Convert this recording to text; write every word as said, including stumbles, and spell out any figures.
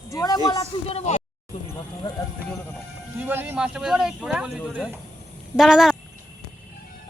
জোরে বল আর তুই জোরে বল। তুই বলবি মাস্টার, জোরে একটু, জোরে বলবি, জোরে। দাঁড়া দাঁড়া।